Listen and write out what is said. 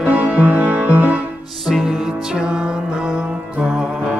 Se tient encore.